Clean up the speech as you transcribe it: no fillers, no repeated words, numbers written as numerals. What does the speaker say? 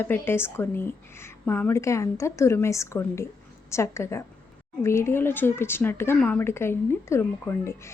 పెట్టేసుకొని మామిడికాయ అంతా తురిమేసుకోండి చక్కగా. వీడియోలో చూపించినట్టుగా మామిడికాయని తురుముకోండి.